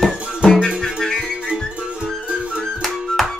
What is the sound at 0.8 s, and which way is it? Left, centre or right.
Music, centre.